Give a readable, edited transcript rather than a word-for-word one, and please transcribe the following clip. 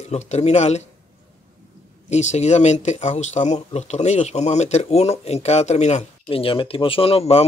Los terminales y seguidamente ajustamos los tornillos. Vamos a meter uno en cada terminal. Bien, ya metimos uno, vamos.